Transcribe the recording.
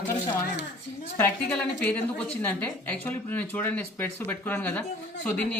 Spectacle అనే పేరు ఎందుకు వచ్చిందంటే, యాక్చువల్లీ ఇప్పుడు నేను చూడండి స్పెట్స్ పెట్టుకున్నాను కదా, సో దీన్ని.